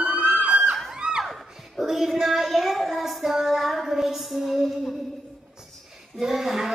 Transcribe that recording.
We've not yet lost all our graces. The